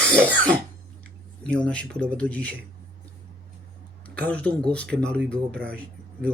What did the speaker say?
Mi ona się podoba do dzisiaj. Każdą głoskę maluj wyobraźnią.